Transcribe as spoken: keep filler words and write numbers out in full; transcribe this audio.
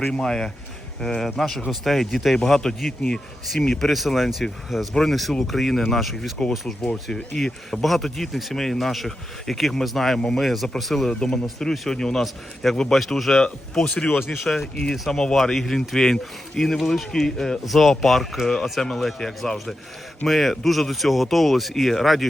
Приймає е, наших гостей, дітей, багатодітні сім'ї переселенців, е, Збройних сил України, наших військовослужбовців і багатодітних сімей наших, яких ми знаємо. Ми запросили до монастирю. Сьогодні у нас, як ви бачите, вже посерйозніше і самовар, і глінтвейн, і невеличкий е, зоопарк е, отця Мелетія, як завжди. Ми дуже до цього готувалися і раді.